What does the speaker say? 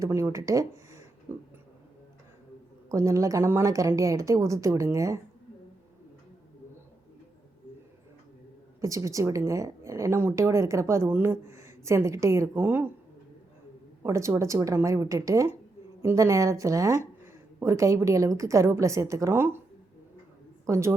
இது பண்ணி விட்டுட்டு கொஞ்சம் நல்லா கனமான கரண்டியாக எடுத்து உதுத்து விடுங்க. பிச்சு பிச்சு விடுங்க. ஏன்னா முட்டையோடு இருக்கிறப்ப அது ஒன்று சேர்ந்துக்கிட்டே இருக்கும். உடச்சி உடச்சி விடுற மாதிரி விட்டுட்டு இந்த நேரத்தில் ஒரு கைப்பிடி அளவுக்கு கருவேப்பிலை சேர்த்துக்கிறோம். கொஞ்சம்.